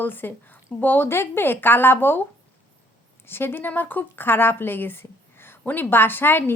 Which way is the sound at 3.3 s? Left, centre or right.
Left.